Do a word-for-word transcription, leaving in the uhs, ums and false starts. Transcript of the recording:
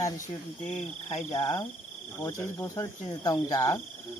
Khaijak পঁচিশ বছর tongjak.